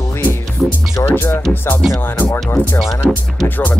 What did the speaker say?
Believe Georgia, South Carolina, or North Carolina. I drove it.